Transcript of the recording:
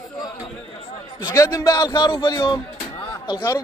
ايش قد انباع الخروف اليوم؟ الخروف.